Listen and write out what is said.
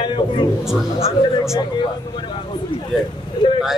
Dañoo sonn quoi.